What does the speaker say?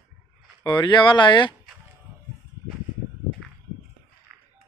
और ये वाला है।